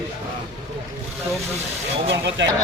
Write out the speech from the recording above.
49.